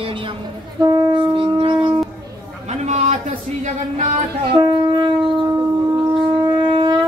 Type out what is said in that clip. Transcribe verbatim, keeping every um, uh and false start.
Manmath Shri Jagannath.